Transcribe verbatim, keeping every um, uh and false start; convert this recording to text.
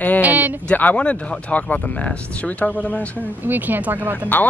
And, and I wanted to talk about the mask. Should we talk about the mask thing? We can't talk about the mask.